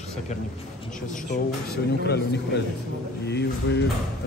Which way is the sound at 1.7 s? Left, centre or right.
Left.